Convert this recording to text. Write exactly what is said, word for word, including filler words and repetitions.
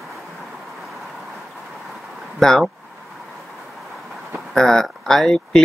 Now uh, I click.